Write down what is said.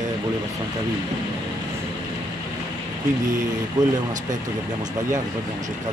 Voleva Francavilla. Quindi quello è un aspetto che abbiamo sbagliato, poi abbiamo cercato.